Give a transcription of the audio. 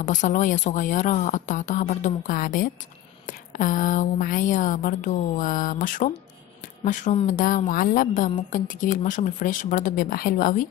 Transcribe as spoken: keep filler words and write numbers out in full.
بصلاية صغيرة قطعتها برضو مكعبات، آه ومعايا برضو آه مشروم. مشروم ده معلب، ممكن تجيبي ال mushroom ال fresh برضو بيبقى حلو قوي.